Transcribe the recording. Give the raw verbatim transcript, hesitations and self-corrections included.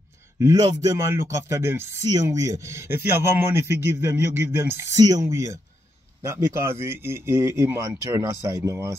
Love them and look after them same way. If you have a money to give them, you give them same way. Not because he, he, he, he man turn aside now and